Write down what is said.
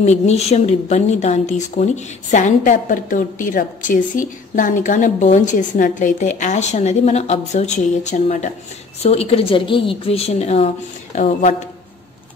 Magnesium రిబ్బన్ని దాన్ని తీసుకొని sand paper తోటి రబ్ చేసి దానికన్నా బర్న్ చేసినట్లయితే యాష్ అనేది మనం అబ్జర్వ్ చేయొచ్చు అనమాట. సో ఇక్కడ జరిగే ఈక్వేషన్ what.